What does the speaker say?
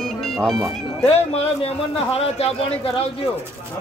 આમાં. તે મારા મહેમાનને હારા ચા પાણી કરાવજો.